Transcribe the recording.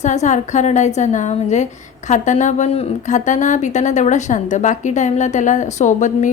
सारखा रडायचा ना, म्हणजे खाताना पण, खाताना पिताना तेवढा शांत, बाकी टाईमला त्याला सोबत मी.